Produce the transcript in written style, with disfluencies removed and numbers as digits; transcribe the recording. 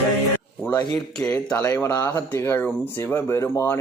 உலகிற்கே தலைவனாக திகழும் சிவபெருமானின்.